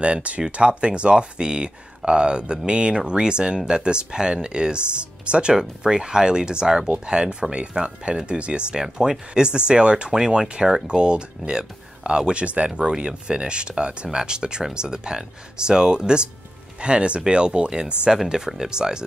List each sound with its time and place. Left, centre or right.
0.0 s speech: right
8.8 s speech: right
10.1 s speech: right